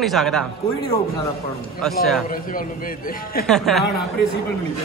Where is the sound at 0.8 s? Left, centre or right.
Centre.